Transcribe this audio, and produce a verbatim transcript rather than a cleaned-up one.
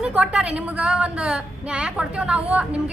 ಕೊಟ್ಟಾರೆ, ನಿಮ್ಗ ಒಂದು ನ್ಯಾಯ ಕೊಡ್ತೇವೆ ನಾವು ನಿಮ್ಗೆ.